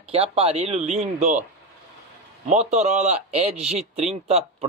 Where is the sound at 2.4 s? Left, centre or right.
Right.